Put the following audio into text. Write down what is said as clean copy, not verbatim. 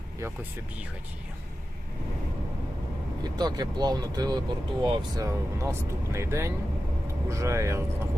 Якось об'їхати її. І так я плавно телепортувався в наступний день. Уже я